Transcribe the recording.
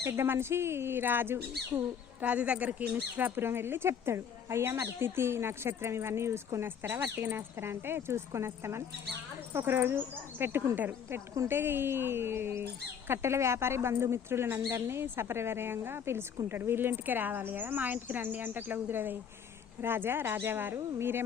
పెద్ద మనిషి రాజు దగ్గరికి మిశ్రాపురం వెళ్ళి చెప్తాడు, అయ్యా మరి తిథి నక్షత్రం ఇవన్నీ చూసుకొని వస్తారా వట్టిగానే వస్తారా అంటే చూసుకొని వస్తామని ఒకరోజు పెట్టుకుంటారు. పెట్టుకుంటే ఈ కట్టెల వ్యాపారి బంధుమిత్రులను అందరినీ సపరివర్యంగా పిలుచుకుంటాడు. వీళ్ళింటికే రావాలి కదా, మా ఇంటికి రండి అంటే అట్లా కుదరదు రాజావారు మీరే.